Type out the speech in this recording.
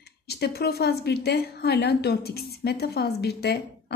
İşte profaz 1'de hala 4X, metafaz 1'de